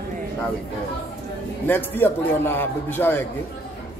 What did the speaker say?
Ndagwĩka wega. Next year tũrĩ ona baby shower ĩngĩ.